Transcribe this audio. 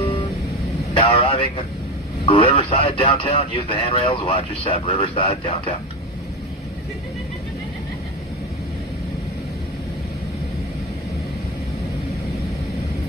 Now arriving Riverside downtown. Use the handrails. Watch your step. Riverside downtown.